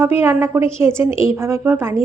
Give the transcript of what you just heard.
রান্না করে খেয়েছেন, এইভাবে একবার বানিয়ে।